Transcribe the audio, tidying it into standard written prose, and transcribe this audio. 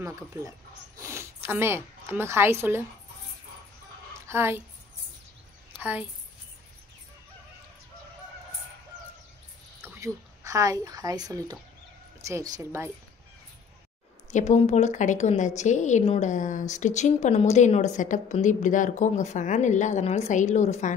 மக்க பிள்ளை. அம்மே அம்மா ஹாய் சொல்லு. ஹாய் ஹாய், ஐயோ ஹாய் ஹாய் சொல்லிட்டோம். சரி சரி பாய். எப்பவும் போல் கடைக்கு வந்தாச்சு. என்னோடய ஸ்டிச்சிங் பண்ணும்போது என்னோடய செட்டப் வந்து இப்படி தான் இருக்கும். அங்கே ஃபேன் இல்லை, அதனால் சைடில் ஒரு ஃபேன்.